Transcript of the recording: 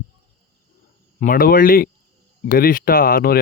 ಮಡವಳ್ಳಿ ಗರಿಷ್ಠ 600.